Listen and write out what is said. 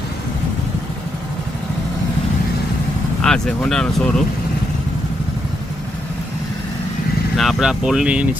આ છે હોન્ડાનો શોરૂમ ને આપણા પોલની.